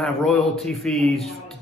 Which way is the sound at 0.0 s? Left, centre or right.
Centre.